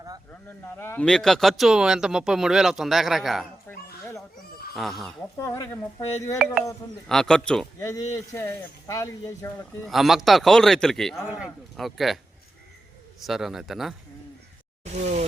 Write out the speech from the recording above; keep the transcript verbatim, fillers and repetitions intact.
రెండున్నర. మీకు ఖర్చు ఎంత? ముప్పై మూడు వేలు అవుతుంది ఎకరాక? ముప్పై మూడు వేలు అవుతుంది. ఆహా. ఒక్కొక్కరికి ముప్పై ఐదు వేలు కూడా అవుతుంది. ఆ, ఖర్చు. ఏది చే- పాలు చేసే వాళ్ళకి. ఆ, మక్తా కౌలు రైతులకి. ఓకే, సరేనైతేనా.